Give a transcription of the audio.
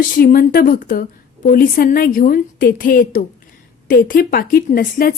श्रीमंत भक्त पोलिसांना घेऊन तेथे येतो. तेथे पाकिट नसल्याचे.